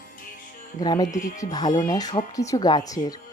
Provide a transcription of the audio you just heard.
গ্রামের দিকে কি ভালো না, সব কিছু গাছের।